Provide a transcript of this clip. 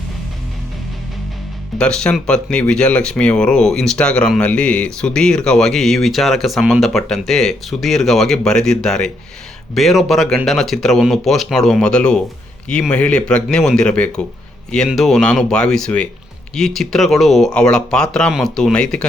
ದರ್ಶನ್ ಪತ್ನಿ ವಿಜಯಲಕ್ಷ್ಮಿಯವರು ಇನ್ಸ್ಟಾಗ್ರಾಮ್ನಲ್ಲಿ ಸುದೀರ್ಘವಾಗಿ ಈ ವಿಚಾರಕ್ಕೆ ಸಂಬಂಧಪಟ್ಟಂತೆ ಸುದೀರ್ಘವಾಗಿ ಬರೆದಿದ್ದಾರೆ. ಬೇರೊಬ್ಬರ ಗಂಡನ ಚಿತ್ರವನ್ನು ಪೋಸ್ಟ್ ಮಾಡುವ ಮೊದಲು ಈ ಮಹಿಳೆ ಪ್ರಜ್ಞೆ ಹೊಂದಿರಬೇಕು ಎಂದು ನಾನು ಭಾವಿಸುವೆ. ಈ ಚಿತ್ರಗಳು ಅವಳ ಪಾತ್ರ ಮತ್ತು ನೈತಿಕ.